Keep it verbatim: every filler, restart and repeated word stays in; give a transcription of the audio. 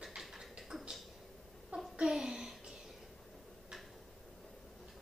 Okay. Okay.